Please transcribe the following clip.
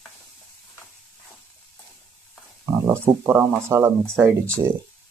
நல்லா சூப்பராக மசாலா மிக்ஸ் ஆகிடுச்சு.